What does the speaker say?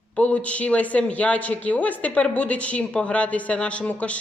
Получилося м'ячиків. Ось тепер буде чим погратися нашому.